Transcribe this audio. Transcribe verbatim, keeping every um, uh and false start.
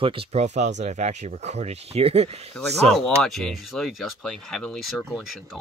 Quickest profiles that I've actually recorded here. Cause like so, not a lot changed. Yeah. He's literally just playing Heavenly Circle and Shinthon.